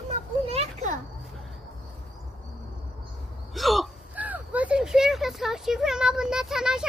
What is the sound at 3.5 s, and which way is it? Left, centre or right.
Hiccup, centre.